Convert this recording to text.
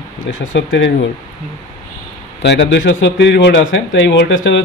236 volt. তো এটা 236 volt আছে। তো এই ভোল্টেজটা।